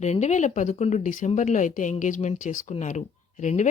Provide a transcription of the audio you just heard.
2011 డిసెంబర్లో అయితే ఎంగేజ్మెంట్ చేసుకున్నారు.